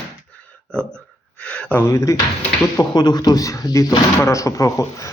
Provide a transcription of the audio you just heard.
А тут, походу, хтось літом хорошо.